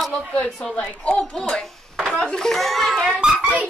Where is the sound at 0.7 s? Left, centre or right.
Centre.